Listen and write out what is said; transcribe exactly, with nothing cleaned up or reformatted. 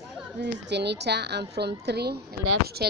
This is Janita. I'm from three and I have to tell.